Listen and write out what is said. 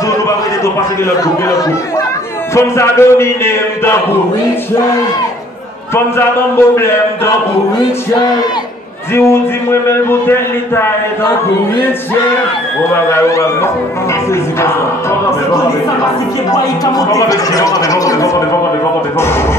Nou pa rete twòp paske gen lòt gwoup, gen lòt gwoup. Fanm sa domine m tankou Rutshelle. Fanm sa ban m pwoblèm tankou Rutshelle. Di ou di m renmen l pou tèt li taye tankou Rutshelle. Bon bagay, bon bagay. Sezi konsa. Fò kanpe, fò kanpe. Fò kanpe, fò kanpe, fò kanpe, fò kanpe, fò kanpe, fò kanpe.